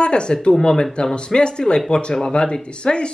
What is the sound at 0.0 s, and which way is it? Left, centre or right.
Speech, left.